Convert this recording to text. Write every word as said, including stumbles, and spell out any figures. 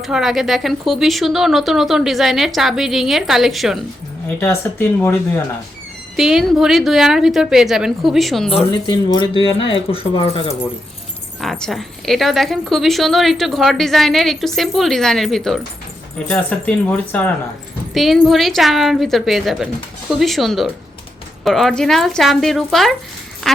হওয়ার আগে দেখেন খুবই সুন্দর নতুন নতুন ডিজাইনের চাবি রিং এর কালেকশন। এটা আছে তিন ভরি দুই আনা। তিন ভরি দুই আনার ভিতর পেয়ে যাবেন, খুবই সুন্দর। অনলি তিন ভরি দুই আনা, একুশশো বারো টাকা ভরি। আচ্ছা, এটাও দেখেন খুবই সুন্দর, একটু ঘর ডিজাইনের, একটু সিম্পল ডিজাইনের ভিতর। এটা আছে তিন ভরি চার আনা। তিন ভরি চার আনার ভিতর পেয়ে যাবেন, খুবই সুন্দর। অরিজিনাল চান্দি রূপার।